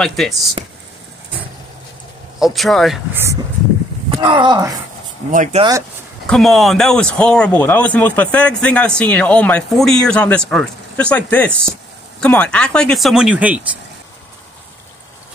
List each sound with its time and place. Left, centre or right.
0.0 s a man's voice: centre
2.4 s a man's voice: centre
4.2 s speech: centre
5.3 s speech: right
6.2 s a man's voice: centre